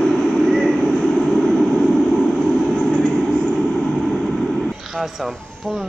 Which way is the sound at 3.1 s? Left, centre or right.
Centre.